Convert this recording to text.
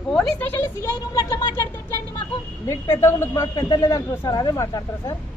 Police station CI room లో అట్లా మాట్లాడితే ఎట్లా అండి మాకు? మీకు పెద్దగా ఉండదు, మాకు పెద్ద లేదంటారు సార్, అదే మాట్లాడతారా సార్?